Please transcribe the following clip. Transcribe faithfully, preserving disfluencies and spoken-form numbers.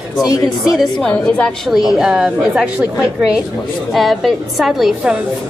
So you can see this one is actually um, is actually quite great, uh, but sadly from.